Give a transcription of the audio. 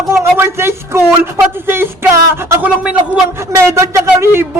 Nakuhang award sa school, pati sa iska. Ako lang may nakuhang medal tsaka ribbon.